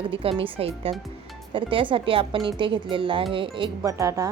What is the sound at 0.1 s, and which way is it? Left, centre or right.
Speech, right.